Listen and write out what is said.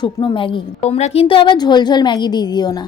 শুকনো ম্যাগি। তোমরা কিন্তু আবার ঝোল ঝোল ম্যাগি দিয়ে দিও না।